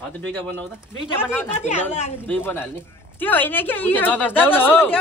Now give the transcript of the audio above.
हजुर, दुईटा बनाऊ त। दुईटा बनाऊ न। दुई बनाइहाल्ने। त्यो होइन कि यो 10 10 देऊ न हौ।